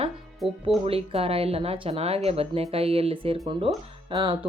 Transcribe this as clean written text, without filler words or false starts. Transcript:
ಉಪ್ಪು, ಹುಳಿ, ಖಾರ ಎಲ್ಲನ ಚೆನ್ನಾಗಿ ಬದನೆಕಾಯಿಯಲ್ಲಿ ಸೇರಿಕೊಂಡು.